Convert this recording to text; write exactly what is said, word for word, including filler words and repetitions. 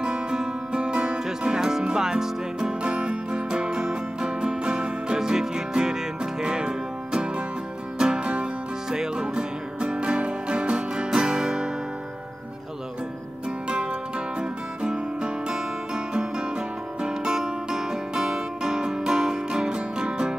Just pass them by and stare. 'Cause if you didn't care, say hello, Mayor. Hello.